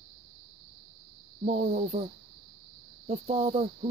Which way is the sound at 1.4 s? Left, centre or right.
Right.